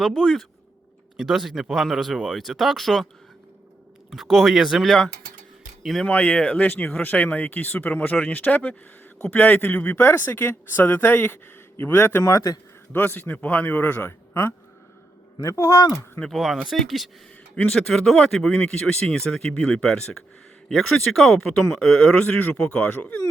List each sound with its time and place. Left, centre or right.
0.0 s speech: centre
4.1 s speech: centre
6.1 s a man's voice: centre; by 12.2 s left
12.2 s a man's voice: left
12.9 s speech: left
15.4 s a man's voice: left
16.3 s speech: centre
17.5 s speech: centre